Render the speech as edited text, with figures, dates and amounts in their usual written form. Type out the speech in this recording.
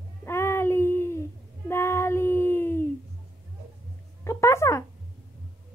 Dali, Dali. ¿Qué pasa?